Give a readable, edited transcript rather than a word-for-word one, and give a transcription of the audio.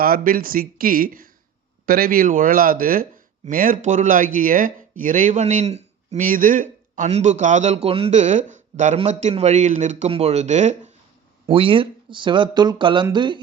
சார்பில் சிக்கி பிறவியில் உழலாது மேற்பொருளாகிய இறைவனின் மீது அன்பு காதல் கொண்டு தர்மத்தின் வழியில் நிற்கும் பொழுது உயிர் சிவத்துள் கலந்து.